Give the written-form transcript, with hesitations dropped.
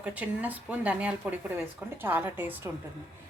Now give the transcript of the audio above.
ఒక చిన్న స్పూన్ ధనియాల పొడి కూడా వేసుకోండి, చాలా టేస్ట్ ఉంటుంది.